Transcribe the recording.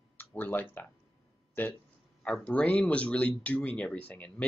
were like that. That our brain was really doing everything and